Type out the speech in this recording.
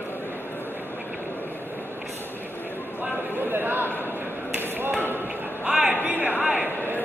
Hai, bine, hai!